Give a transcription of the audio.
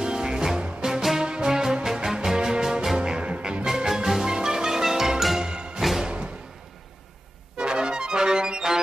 (no speech)